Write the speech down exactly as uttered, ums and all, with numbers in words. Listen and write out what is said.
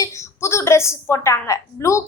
புது ட்ரெஸ் போட்டாங்க, ப்ளூ.